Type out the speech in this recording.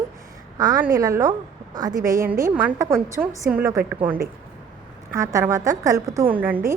ఆ నీళ్ళల్లో అది వేయండి. మంట కొంచెం సిమ్లో పెట్టుకోండి. ఆ తర్వాత కలుపుతూ ఉండండి.